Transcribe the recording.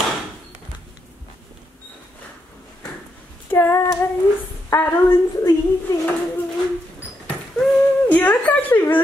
Guys, Adeline's leaving. You look actually really